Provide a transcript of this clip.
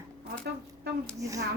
อ๋อต้องถาม